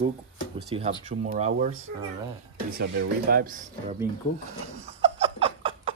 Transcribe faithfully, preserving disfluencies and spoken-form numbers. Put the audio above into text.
Cook. We still have two more hours. All right. These are the ribeyes that are being cooked.